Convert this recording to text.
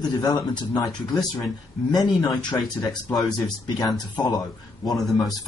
The development of nitroglycerin, many nitrated explosives began to follow. One of the most